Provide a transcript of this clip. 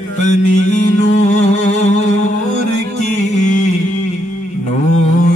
तनी नूर की। नूर।